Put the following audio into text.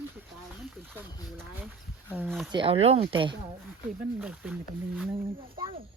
สิตายมันเป็นต้นหูหลาย เออสิเอาลงแต่ จ้าที่มันได้เป็นกันหนึ่งหนึ่ง